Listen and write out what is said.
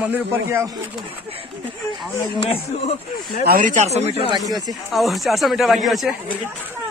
ମନ୍ଦିର ଉପରକେ ଆଉ। ଆହୁରି 400 ମିଟର ବାକି ଅଛି। ଆଉ 400 ମିଟର ବାକି ଅଛି।